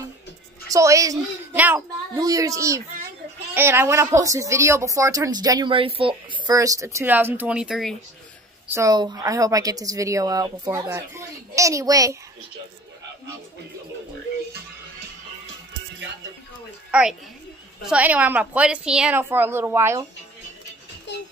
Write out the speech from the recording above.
So it is now New Year's Eve, and I want to post this video before it turns January 1st, 2023. So I hope I get this video out before that. Anyway. Alright. So anyway, I'm going to play this piano for a little while.